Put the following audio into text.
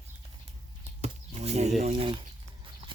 หน่อใหญ่ หน่อใหญ่